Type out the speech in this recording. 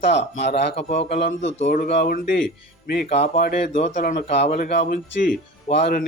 మా రాకపోకలందు తోడుగా ఉండి మీ కాపాడే దూతలను కావలిగా ఉంచి వారు.